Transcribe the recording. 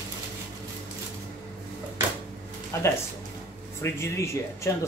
Adesso friggitrice a 100.